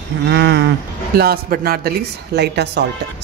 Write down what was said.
Last but not the least, லைட்டாக salt.